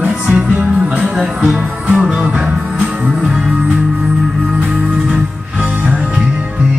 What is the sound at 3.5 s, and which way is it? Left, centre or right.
Music, right.